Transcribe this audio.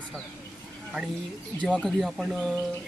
असतात आणि जेव्हा कधी आपण.